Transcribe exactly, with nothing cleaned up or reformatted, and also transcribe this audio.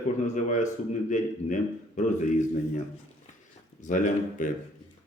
Також називає судний день днем розрізнення. Залямпе.